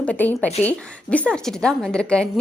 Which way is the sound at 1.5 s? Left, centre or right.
Centre.